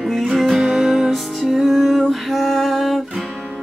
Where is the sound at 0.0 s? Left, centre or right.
Centre.